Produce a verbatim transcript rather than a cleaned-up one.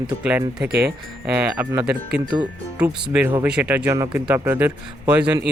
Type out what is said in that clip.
কিন্তু ক্ল্যান থেকে আপনাদের কিন্তু ট্রুপস বের হবে, সেটার জন্য কিন্তু আপনাদের পয়জন।